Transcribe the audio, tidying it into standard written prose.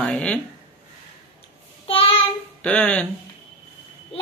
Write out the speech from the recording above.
9, 10. 10.